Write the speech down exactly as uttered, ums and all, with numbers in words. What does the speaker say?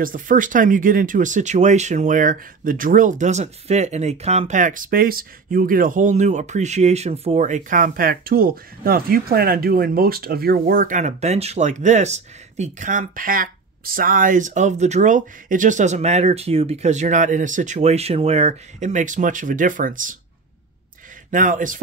Because the first time you get into a situation where the drill doesn't fit in a compact space, you will get a whole new appreciation for a compact tool. Now, if you plan on doing most of your work on a bench like this, the compact size of the drill, it just doesn't matter to you because you're not in a situation where it makes much of a difference. Now, as